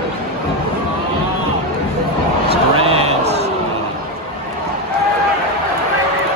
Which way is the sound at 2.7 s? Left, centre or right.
Centre.